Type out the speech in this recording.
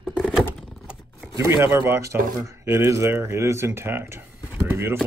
Do we have our box topper? It is there. It is intact. Very beautiful.